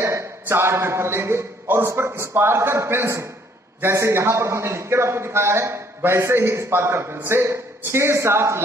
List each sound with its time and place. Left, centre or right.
0.0 s a man's voice: right